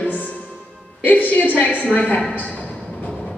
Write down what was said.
If she attacks my hat.